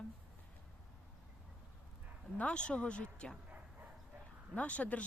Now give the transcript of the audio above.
Нашого життя. Наша держава.